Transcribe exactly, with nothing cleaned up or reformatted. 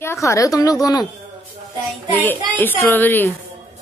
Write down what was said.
क्या खा रहे हो तुम लोग दोनों? ये स्ट्रॉबेरी।